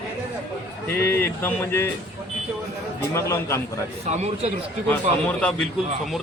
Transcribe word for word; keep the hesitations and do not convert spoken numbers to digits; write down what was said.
हे एकदम म्हणजे दिमाग लावून काम करायचे. समोरच्या दृष्टिकोन. हा, समोरचा बिलकुल समोर.